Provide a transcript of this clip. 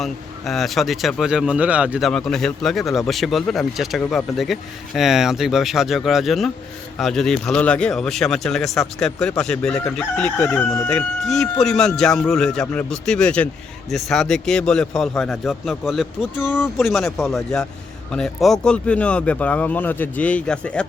সদিচ্ছার প্রয়োজন বন্ধুরা। আর যদি আমার কোনো হেল্প লাগে তাহলে অবশ্যই বলবেন, আমি চেষ্টা করবো আপনাদেরকে আন্তরিকভাবে সাহায্য করার জন্য। আর যদি ভালো লাগে অবশ্যই আমার চ্যানেলকে সাবস্ক্রাইব করে পাশে বেল আইকনটি ক্লিক করে দেবেন বন্ধু। দেখেন কী পরিমাণ জামরুল হয়েছে, আপনারা বুঝতেই পেরেছেন যে ছাদে কে বলে ফল হয় না, যত্ন করলে প্রচুর পরিমাণে ফল হয়, যা মানে অকল্পনীয় ব্যাপার। আমার মনে হচ্ছে যেই গাছে এত